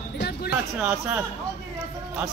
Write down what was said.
Biraz gol Atsın Hasan.